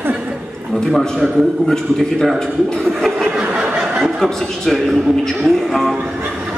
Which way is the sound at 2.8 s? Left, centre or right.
Centre.